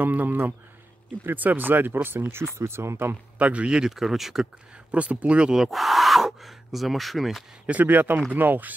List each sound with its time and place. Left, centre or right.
0.0 s speech: right
2.3 s speech: right
3.3 s speech: right
3.9 s speech: centre
4.9 s speech: right
5.5 s speech: centre
7.6 s speech: right